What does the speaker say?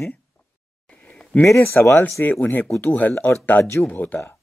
मेरे सवाल से उन्हें कुतूहल और ताज्जुब होता।